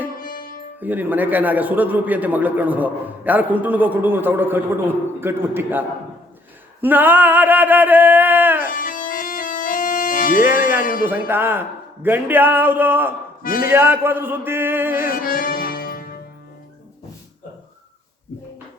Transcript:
ಅಯ್ಯೋ, ನಿನ್ನ ಮನೆ ಕೈನಾಗ ಸುರದ್ರೂಪಿ ಅಂತೆ ಮಗಳು ಕಣು. ಯಾರು ಕುಂಟುನ್ಗೋ ಕುಂಟುನ್ಗೋ ತಗೊಂಡೋ ಕಟ್ಬಿಟ್ಟಿಯ. ನಾರದರೇ, ಏನಯ್ಯ ನಿಂದು ಸಂಕಟ? ಗಂಡಿ ಯಾವುದು? ನಿನಗೆ ಯಾಕೆ ಹೋದ್ರು ಸುದ್ದಿ?